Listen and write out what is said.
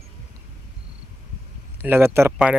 लगातार पाण्या.